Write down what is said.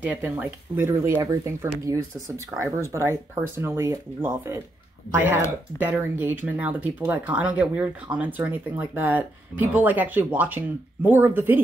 Dip in like literally everything from views to subscribers, but I personally love it. I have better engagement now. The people that I don't get weird comments or anything like that. People like actually watching more of the videos.